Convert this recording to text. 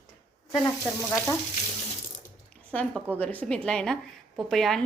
चला तर मग आता स्वयंपाक वगैरे. सुमितला आहे ना पपई आणली.